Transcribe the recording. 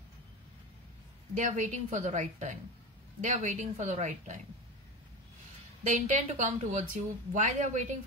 They are waiting for the right time. They are waiting for the right time. They intend to come towards you. Why they are waiting